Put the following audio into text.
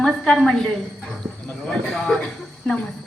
नमस्कार मंडळी. नमस्कार.